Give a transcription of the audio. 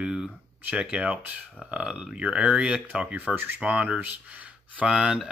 Check out your area, talk to your first responders, find